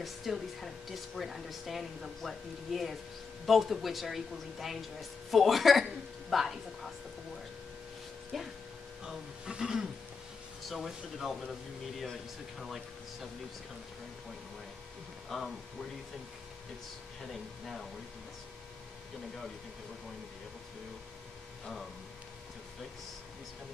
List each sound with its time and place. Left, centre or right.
0.0 s speech: centre
8.3 s speech: centre
9.0 s speech: centre
15.2 s speech: centre
17.3 s speech: centre